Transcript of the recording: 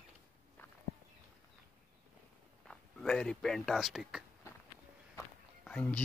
Very fantastic.